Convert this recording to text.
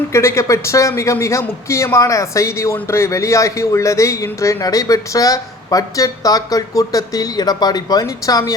கிடைக்கப்பெற்ற மிக மிக முக்கியமான செய்தி ஒன்று வெளியாகி உள்ளது. இன்று நடைபெற்ற பட்ஜெட் தாக்கல் கூட்டத்தில் எடப்பாடி பழனிசாமி.